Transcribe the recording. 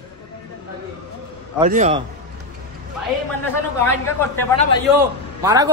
हाँ जी हाँ। भाई मन्ने से कहा इनका कोट्टे पड़ा भाइयों, मारा।